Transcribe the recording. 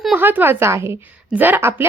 महत्त्वाचा आहे. जर आपल्या